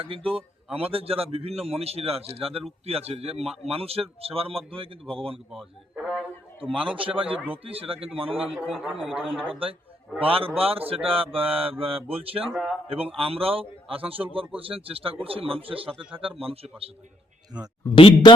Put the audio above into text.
কিন্তু আমাদের যারা বিভিন্ন মনীষীরা আছে, যাদের উক্তি আছে যে মানুষের সেবার মাধ্যমে কিন্তু ভগবানকে পাওয়া যায়, তো মানব সেবা যে ব্রতী, সেটা কিন্তু মাননীয় মুখ্যমন্ত্রী মমতা বন্দ্যোপাধ্যায় বারবার সেটা বলছেন এবং আমরাও আসানসোল কর্পোরেশন চেষ্টা করছি মানুষের সাথে থাকার, মানুষের পাশে থাকার। বিদ্যা।